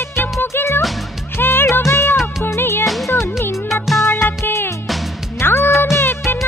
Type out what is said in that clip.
ಮುಗಿಲು ಹೇಳುವೆಯ ಕುಣಿಯೆಂದು ನಿನ್ನ ತಾಳಕ್ಕೆ ನಾನೇಕೆ.